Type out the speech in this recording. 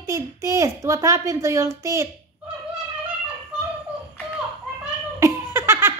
Teeth. What happened to your teeth?